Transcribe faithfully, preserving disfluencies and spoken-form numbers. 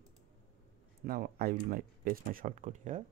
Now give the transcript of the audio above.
Now I will my paste my shortcode here.